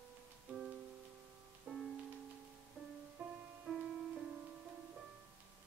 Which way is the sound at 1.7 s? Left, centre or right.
Right.